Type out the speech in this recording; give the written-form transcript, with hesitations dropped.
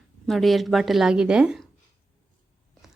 ನೋಡಿ, 2 ಬಾಟಲ್ ಆಗಿದೆ.